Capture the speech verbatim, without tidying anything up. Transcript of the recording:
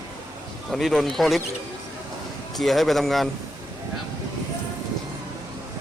ตอนนี้โดนพ่อลิฟ เคลียร์ให้ไปทำงาน